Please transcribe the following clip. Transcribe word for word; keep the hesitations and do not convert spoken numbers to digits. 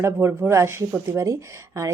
আমরা ভোর ভোর আসি প্রতিবারই। আর।